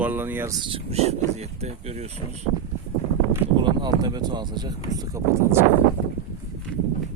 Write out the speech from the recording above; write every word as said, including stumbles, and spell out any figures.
Duvarların yarısı çıkmış vaziyette görüyorsunuz. Buranın altına beton atacak, üstü kapatılacak.